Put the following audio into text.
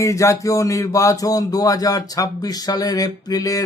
জাতীয় নির্বাচন 2026 সালের এপ্রিলের।